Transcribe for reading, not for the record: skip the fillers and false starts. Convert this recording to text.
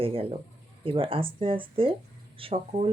গেল। এবার আস্তে আস্তে সকল।